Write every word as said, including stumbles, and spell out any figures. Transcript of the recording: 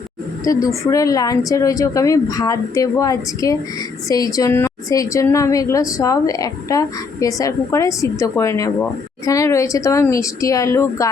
তো দুপুরের লাঞ্চে রয়েছে, ওকে আমি ভাত দেবো আজকে, সেই জন্য সেই জন্য আমি এগুলো সব একটা প্রেসার কুকারে সিদ্ধ করে নেব। এখানে রয়েছে তোমার মিষ্টি আলু।